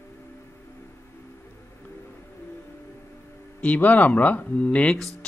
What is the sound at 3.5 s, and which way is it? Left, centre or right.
Speech, left.